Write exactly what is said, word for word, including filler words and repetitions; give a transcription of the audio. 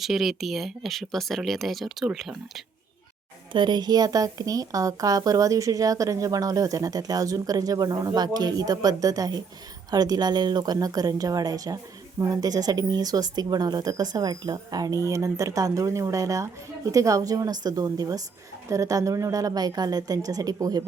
अशी रेती आहे, अशी पसरवली. आता याच्यावर चूल ठेवणार. तर ही आता की नाही का परवा दिवशी ज्या करंज्या बनवल्या होत्या ना, त्यातल्या अजून करंज्या बनवणं बाकी आहे. इथं पद्धत आहे हळदीला आलेल्या लोकांना करंज्या वाढायच्या, म्हणून त्याच्यासाठी मी हे स्वस्तिक बनवलं होतं. कसं वाटलं? आणि नंतर तांदूळ निवडायला इथे गावजेवण असतं दोन दिवस, तर तांदूळ निवडायला बायका आल्या, त्यांच्यासाठी पोहे.